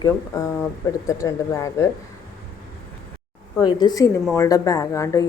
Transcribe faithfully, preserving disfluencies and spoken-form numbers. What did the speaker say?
എടുത്തിട്ടുണ്ട് ബാഗ്. അപ്പോൾ ഇത് സിനിമോളുടെ ബാഗാണ്.